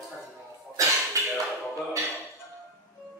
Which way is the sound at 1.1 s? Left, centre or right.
Right.